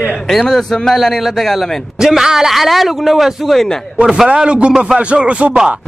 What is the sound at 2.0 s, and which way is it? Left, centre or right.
A man's voice, centre.